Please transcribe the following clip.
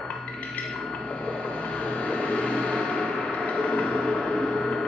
(no speech)